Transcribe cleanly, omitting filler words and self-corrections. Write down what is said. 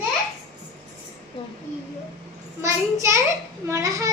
மஞ்சள், மிளகா.